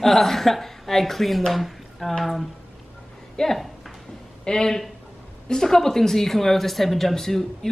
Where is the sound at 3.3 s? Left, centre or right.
Centre.